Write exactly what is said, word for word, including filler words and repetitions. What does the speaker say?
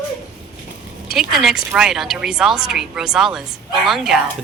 Take the next right onto Rizal Street, Rosales, Balungao.